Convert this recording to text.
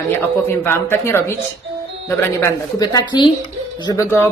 Opowiem Wam, tak nie robić. Dobra, nie będę. Kupię taki, żeby go